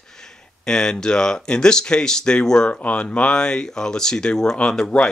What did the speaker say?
And in this case, they were on my, let's see, they were on the right.